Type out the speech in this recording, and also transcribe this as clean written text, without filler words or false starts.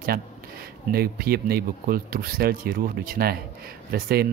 ចាត់នៅភាពនៃបុគ្គលទ្រុសីលជារស់ដូច្នេះ។ ព្រះសេ